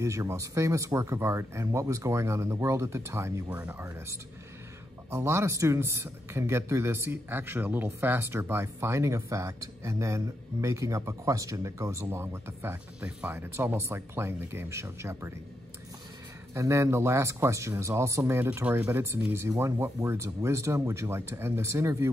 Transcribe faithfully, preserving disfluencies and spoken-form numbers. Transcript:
Is your most famous work of art and what was going on in the world at the time you were an artist? A lot of students can get through this actually a little faster by finding a fact and then making up a question that goes along with the fact that they find. It's almost like playing the game show Jeopardy. And then the last question is also mandatory, but it's an easy one. What words of wisdom would you like to end this interview